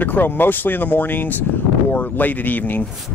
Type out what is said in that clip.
To crow mostly in the mornings or late at evening.